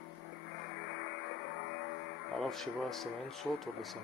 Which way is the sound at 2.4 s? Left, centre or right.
Centre.